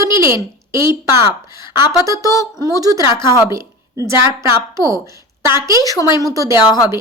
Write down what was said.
নিলেন এই পাপ আপাতত মজুত রাখা হবে, যার প্রাপ্য তাকেই সময় মতো দেওয়া হবে।